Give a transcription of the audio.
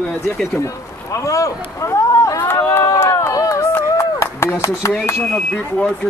Dire quelques mots. The Association of Greek Workers.